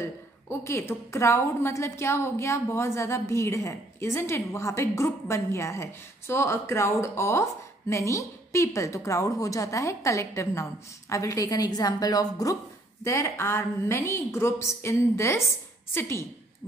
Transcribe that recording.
Okay, तो crowd मतलब क्या हो गया? बहुत ज़्यादा भीड़ है, इजंट it? वहाँ पे ग्रुप बन गया है। So a crowd of many people, तो क्राउड हो जाता है collective noun. I will take an example of group. There are many groups in this city.